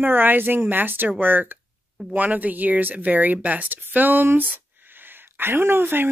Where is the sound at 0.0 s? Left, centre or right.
Right.